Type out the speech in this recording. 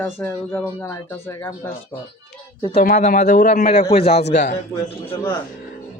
আছে, রোজা রমজান আইতাছে, কাম কাজ কর। তুই তো মাঝে মাঝে উড়ান মাইরা কই যাস গা?